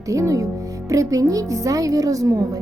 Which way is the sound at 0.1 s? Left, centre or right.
Right.